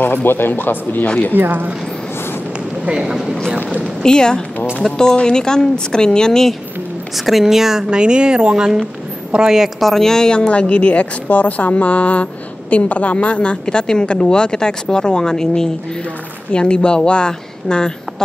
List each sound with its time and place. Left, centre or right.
0.0 s speech: left
1.3 s speech: right
2.8 s speech: centre
4.0 s speech: centre
7.2 s speech: centre
9.8 s speech: centre